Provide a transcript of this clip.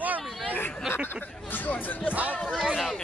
Army, man.